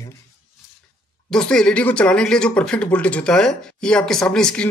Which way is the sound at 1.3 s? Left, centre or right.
Centre.